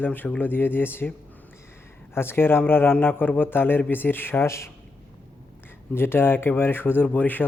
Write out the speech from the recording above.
সেগুলো দিয়ে দিয়েছি। আজকের আমরা রান্না করব তালের বিচির শ্বাস, যেটা একেবারে সুদূর বরিশাল।